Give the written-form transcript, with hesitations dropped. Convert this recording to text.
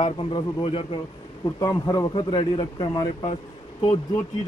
1500 2000 का कुर्ता हम हर वक्त रेडी रखते हैं हमारे पास। तो जो चीज़।